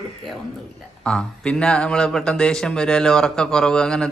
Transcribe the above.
ഒന്നുമില്ല. ആ, പിന്നെ നമ്മൾ പെട്ടെന്ന് ദേഷ്യം വരിക, അല്ലെ ഉറക്കക്കുറവ്, അങ്ങനെ.